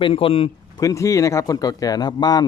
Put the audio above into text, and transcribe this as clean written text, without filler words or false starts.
เป็นคนพื้นที่นะครับ คนเก่าแก่นะครับบ้าน